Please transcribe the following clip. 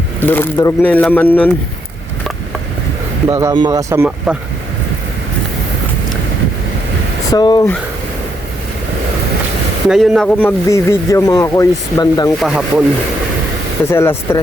Durog-durog na yung laman nun. Baka makasama pa. So, ngayon ako magbi-video, mga koys, bandang pahapon. Kasi alas 3.